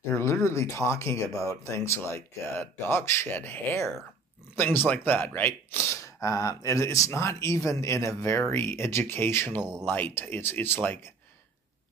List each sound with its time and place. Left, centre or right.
0.1 s speech: left
6.0 s speech: left
9.6 s speech: centre
9.8 s speech: left